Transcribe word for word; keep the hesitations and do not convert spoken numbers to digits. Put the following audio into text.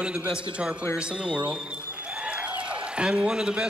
One of the best guitar players in the world, and one of the best.